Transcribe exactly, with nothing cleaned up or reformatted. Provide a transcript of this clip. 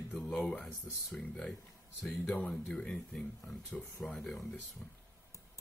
The low as the swing day. So you don't want to do anything until Friday on this one.